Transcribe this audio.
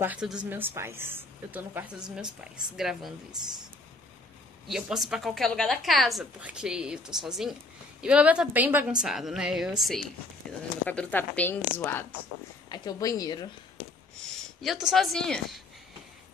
Quarto dos meus pais. Eu tô no quarto dos meus pais, gravando isso. E eu posso ir pra qualquer lugar da casa, porque eu tô sozinha. E meu cabelo tá bem bagunçado, né? Eu sei. Meu cabelo tá bem zoado. Aqui é o banheiro. E eu tô sozinha.